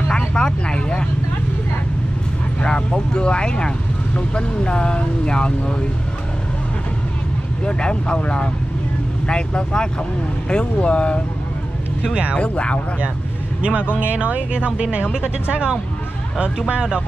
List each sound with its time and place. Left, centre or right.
0.3 s speech: left
2.6 s speech: left
7.6 s speech: left
12.4 s speech: left
13.6 s speech: right